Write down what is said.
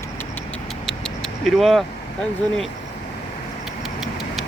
이리 와, 한순이.